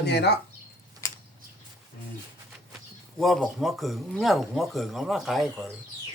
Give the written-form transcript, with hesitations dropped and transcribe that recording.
ใหญ่เนาะ ว่าบอกหัวเขิงเมียบอกหัวเขิงเอามาขายข่อย